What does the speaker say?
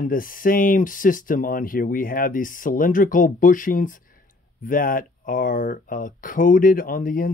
The same system on here. We have these cylindrical bushings that are coated on the